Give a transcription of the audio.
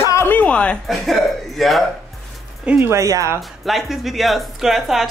Call me one. Yeah. Anyway, you all, like this video, subscribe to our